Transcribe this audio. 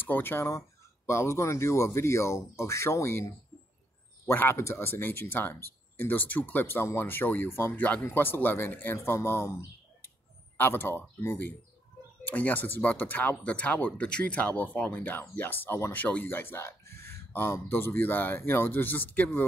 Skull channel, but I was going to do a video of showing what happened to us in ancient times. In those two clips I want to show you from Dragon Quest XI and from Avatar, the movie. And yes, it's about the tree tower falling down. Yes, I want to show you guys that. Those of you that, you know, just give a